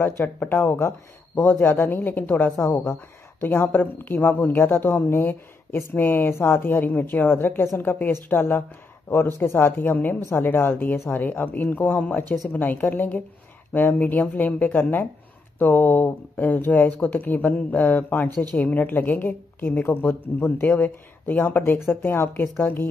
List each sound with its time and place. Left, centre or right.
0.4 s speech: left
2.6 s a woman's voice: left